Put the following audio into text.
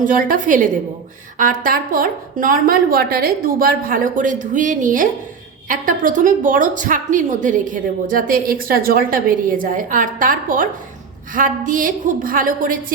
জলটা ফেলে দেব। আর তারপর নর্মাল ওয়াটারে দুবার ভালো করে ধুয়ে নিয়ে একটা প্রথমে বড় ছাঁকনির মধ্যে রেখে দেবো, যাতে এক্সট্রা জলটা বেরিয়ে যায়। আর তারপর হাত দিয়ে খুব ভালো করে।